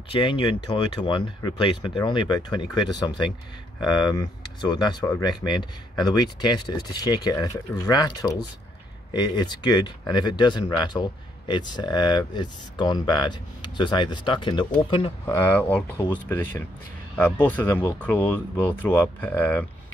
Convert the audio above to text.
Genuine Toyota one replacement, they're only about 20 quid or something, so that's what I'd recommend. And the way to test it is to shake it, and if it rattles, it's good, and if it doesn't rattle, it's gone bad. So it's either stuck in the open or closed position. Both of them will throw up.